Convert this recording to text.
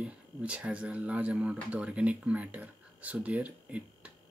Which has a large amount of the organic matter, so there it